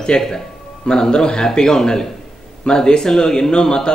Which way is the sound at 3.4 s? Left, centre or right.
Left.